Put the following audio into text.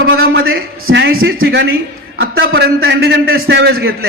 प्रभागामध्ये 86 ठिकाणी आतापर्यंत antigen taste त्यावेळेस घेतले.